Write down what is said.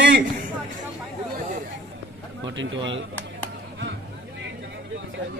14-12.